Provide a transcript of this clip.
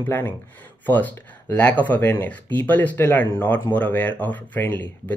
Planning. First, lack of awareness. People still are not more aware or friendly with